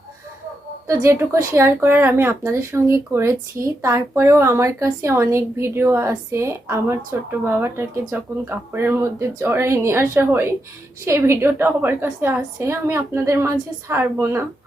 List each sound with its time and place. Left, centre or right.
1.0 s speech: right